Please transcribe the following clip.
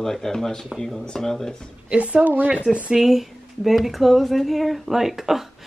Like that much if you're going to smell this. It's so weird to see baby clothes in here. Like,